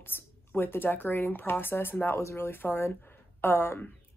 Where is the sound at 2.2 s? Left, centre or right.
Left.